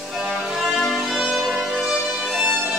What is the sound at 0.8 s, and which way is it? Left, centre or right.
Music, centre.